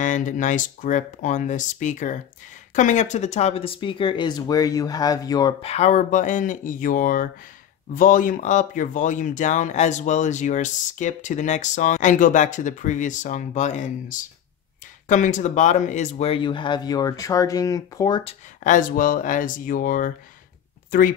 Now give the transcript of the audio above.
And nice grip on the speaker. Coming up to the top of the speaker is where you have your power button, your volume up, your volume down, as well as your skip to the next song and go back to the previous song buttons. Coming to the bottom is where you have your charging port, as well as your 3.